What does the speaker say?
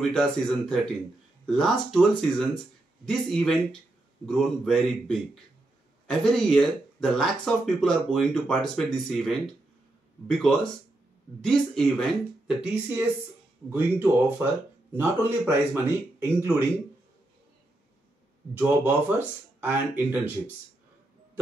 Bournvita Season 13. Last 12 seasons, this event grown very big. Every year, the lakhs of people are going to participate this event because this event, the TCS going to offer not only prize money, including job offers and internships.